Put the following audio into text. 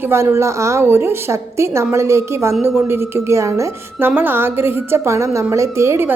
ാനുള്ള ആ ഒരു ശക്തി നമ്മളിലേക്ക് വന്നുകൊണ്ടിരിക്കുകയാണ്. നമ്മൾ ആഗ്രഹിച്ച പണം നമ്മളെ തേടി.